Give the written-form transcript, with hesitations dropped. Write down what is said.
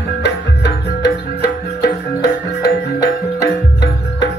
(no speech)